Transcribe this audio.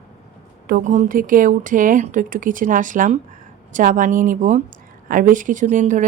তো ঘুম থেকে উঠে তো একটু কিচেনে আসলাম, চা বানিয়ে নিব। আর বেশ কিছুদিন ধরে